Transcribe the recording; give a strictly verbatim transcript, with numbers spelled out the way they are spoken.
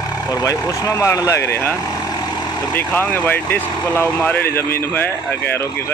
और भाई उसमें मारने लग रहे हैं। तो दिखाएंगे भाई डिस्क पलाव मारे जमीन में अगर किसा।